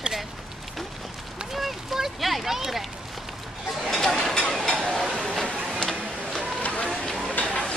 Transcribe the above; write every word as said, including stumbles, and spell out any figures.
Yesterday. When you were in fourth Yeah, yesterday.